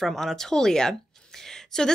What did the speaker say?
Anatolia. So this